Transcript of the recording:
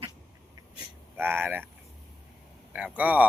ตายแล้ว นะครับก็